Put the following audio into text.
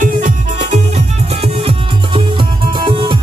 (no speech)